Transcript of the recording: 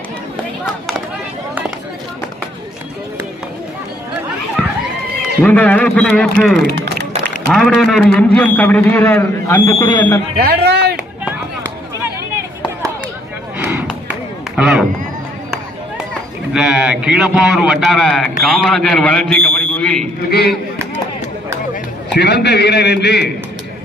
எங்கள் அழைப்பினை ஏற்று ஆவுடையனூர் எம்ஜிஎம் கபடி வீரர் அன்புக்குரிய அண்ணன். ஹலோ, இந்த கீழப்பாவூர் வட்டார காமராஜர் வளர்ச்சி கபடி குழுவில் சிறந்த வீரர் என்று.